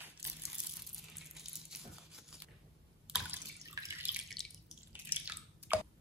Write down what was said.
(no speech)